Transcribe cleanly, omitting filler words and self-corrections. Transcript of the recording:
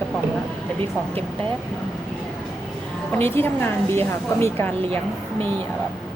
ระป๋องละเดี๋ยวบีขอเก็บแป๊บ วันนี้ที่ทำงานบีค่ะ ก็มีการเลี้ยงมีแบบ